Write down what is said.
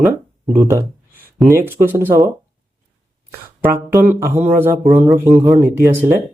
আপোনাৰ দুটা। নেক্সট কুৱেশ্যনটো চাব, প্ৰাক্তন আহোম ৰজা পুৰন্দৰ সিংহৰ নীতি আছিলে।